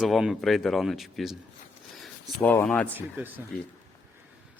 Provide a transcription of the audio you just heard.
За вами прийде рано чи пізно. Слава нації і.